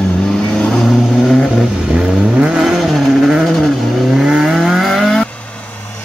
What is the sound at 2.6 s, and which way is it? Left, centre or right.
Vehicle, centre.